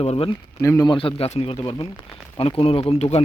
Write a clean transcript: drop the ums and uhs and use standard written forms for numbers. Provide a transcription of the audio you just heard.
পারবেন, নিম্নমানের সাথে গাঁথনি করতে পারবেন, মানে কোনো রকম দোকান।